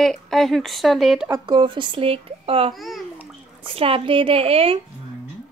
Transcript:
At hygge sig lidt og guffe slik og slappe lidt af, ikke? Mm.